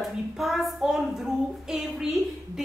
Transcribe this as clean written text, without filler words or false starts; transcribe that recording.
We pass on through every day.